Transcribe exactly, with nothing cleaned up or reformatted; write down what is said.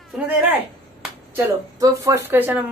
सुना दे रहा है? चलो तो फर्स्ट क्वेश्चन।